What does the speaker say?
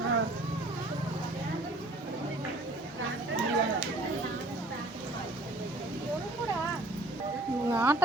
இவங்க ஆட்டோ.